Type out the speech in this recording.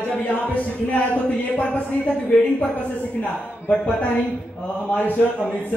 जब यहाँ पे सीखने आया था तो ये पर्पस नहीं था कि वेडिंग पर्पस से सीखना, बट पता नहीं हमारे सर अमित।